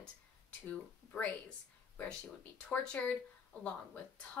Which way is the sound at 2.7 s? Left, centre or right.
Centre.